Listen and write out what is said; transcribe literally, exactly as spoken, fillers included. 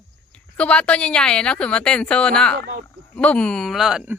คือว่าต้นใหญ่ๆเนาะขึ้นมาเต้นโซ่เนาะ บุ่มเลย